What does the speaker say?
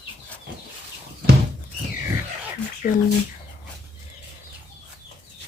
เป็น